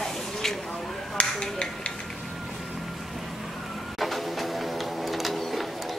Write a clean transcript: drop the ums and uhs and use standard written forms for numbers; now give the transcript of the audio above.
นี่เอานี้เข้าตู้เย็น